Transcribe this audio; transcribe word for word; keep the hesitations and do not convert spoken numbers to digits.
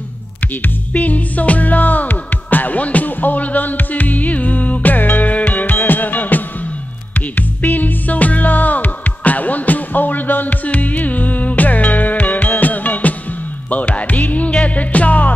It's been so long, I want to hold on to you, girl. It's been so long, I want to hold on to you, girl. But I didn't get the chance.